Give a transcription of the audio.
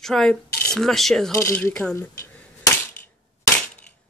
Try smash it as hard as we can.